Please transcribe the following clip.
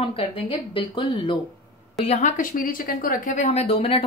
हम कर देंगे बिल्कुल लो। तो यहाँ कश्मीरी चिकन को रखे हुए हमें 2 मिनट।